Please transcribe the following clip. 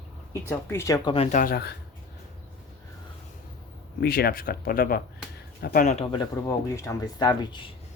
I co, piszcie w komentarzach. Mi się na przykład podoba. Na pewno to będę próbował gdzieś tam wystawić.